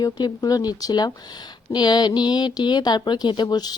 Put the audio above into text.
ক্লিপগুলো নিচ্ছিলাম, নিয়ে টিয়ে তারপরে খেতে বস।